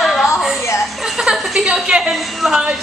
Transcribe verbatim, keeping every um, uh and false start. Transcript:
好嘢。呢個鏡唔係。